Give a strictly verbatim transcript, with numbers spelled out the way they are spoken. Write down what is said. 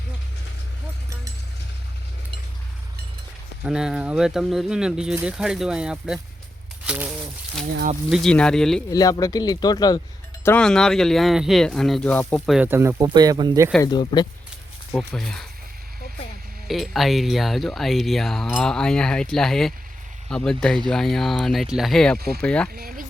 અને હવે તમને રહ્યું ને બીજું દેખાડી દઉં અહીંયા આપણે. તો અહીંયા આ બીજી નારિયેલી, એટલે આપણે કેટલી ટોટલ ત્રણ નારિયેલી અહીંયા છે. અને જો આ પપૈયા, તમને પપૈયા પણ દેખાડી દઉં આપણે. પપૈયા એ આઈ રહ્યા, જો આઈ રહ્યા. આ અહીંયા એટલા છે, આ બધા જો અહીંયા અને એટલા છે આ પપૈયા.